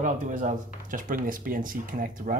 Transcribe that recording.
What I'll do is I'll just bring this BNC connector around.